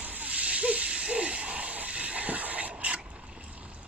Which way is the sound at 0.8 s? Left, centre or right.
Right.